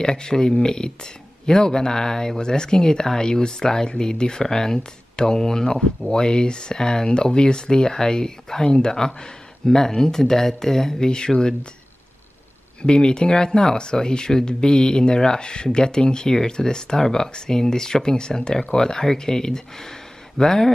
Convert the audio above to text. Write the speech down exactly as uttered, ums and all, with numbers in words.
Actually meet? You know, when I was asking it, I used slightly different tone of voice, and obviously I kinda meant that uh, we should be meeting right now, so he should be in a rush getting here to the Starbucks in this shopping center called Arcade, where